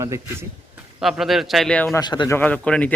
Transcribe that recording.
দেখতেছি। তো আপনাদের চাইলে ওনার সাথে যোগাযোগ করে নিতে।